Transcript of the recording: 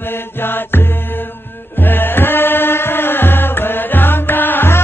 ምልጃችሁ ወደ አምላክ።